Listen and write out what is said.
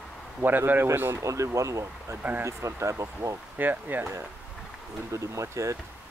I don't depend Whatever it was. On only one work. I do different type of work. Yeah. Going to the market.